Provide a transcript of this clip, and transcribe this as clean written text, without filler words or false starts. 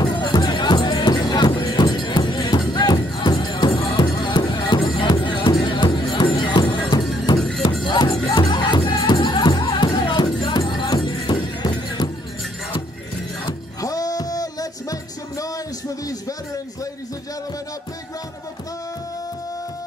Oh, let's make some noise for these veterans, ladies and gentlemen. A big round of applause.